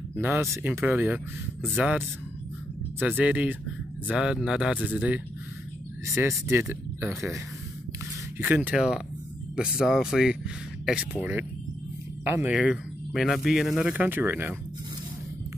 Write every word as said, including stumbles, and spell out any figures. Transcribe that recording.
Nas Imperia Zad Zazedi Zad Nadazede Ses did. Okay. You couldn't tell. This is obviously exported. I may or may not be in another country right now.